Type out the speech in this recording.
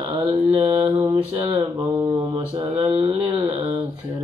جعلناهم سلفا ومثلا للآخرين.